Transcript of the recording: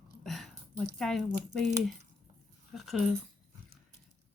หัวใจ๋หัวปี ก็คือ